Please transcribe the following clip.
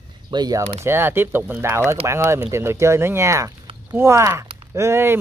Bây giờ mình sẽ tiếp tục mình đào các bạn ơi, mình tìm đồ chơi nữa nha. Wow, ê.